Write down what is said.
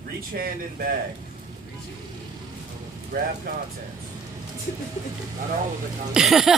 Reach hand in bag. Grab contents. Not all of the contents.